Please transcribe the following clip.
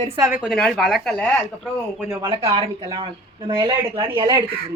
பெருசாகவே கொஞ்ச நாள் வளர்க்கலை. அதுக்கப்புறம் கொஞ்சம் வளர்க்க ஆரம்பிக்கலாம், நம்ம இலை எடுக்கலாம்னு இலை எடுத்துட்டு இருந்தேன்.